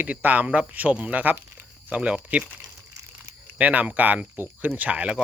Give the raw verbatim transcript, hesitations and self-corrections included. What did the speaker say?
ติดตามรับชมนะครับสำหรับคลิป แนะนำการปลูกขึ้นฉ่ายแล้วก็